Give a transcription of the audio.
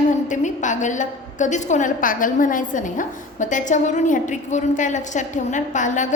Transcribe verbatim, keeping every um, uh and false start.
म्हणते मी? पागलला कधीच कोणाला पागल म्हणायचं नाही. हां, मग त्याच्यावरून, ह्या ट्रिकवरून काय लक्षात ठेवणार? पालागल.